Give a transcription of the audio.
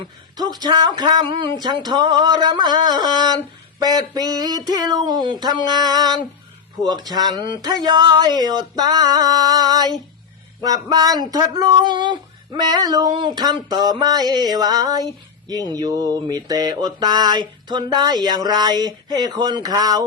ทุกเช้าค่ำช่างทรมาน 8 ปีที่ลุงทำงาน พวกฉันทยอยอดตาย กลับบ้านเถิดลุง แม้ลุงทำต่อไม่ไหว ยิ่งอยู่มีแต่อดตาย ทนได้อย่างไร ให้คนเขา